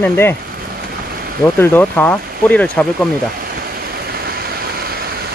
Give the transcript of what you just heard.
했는데 이것들도 다 뿌리를 잡을 겁니다.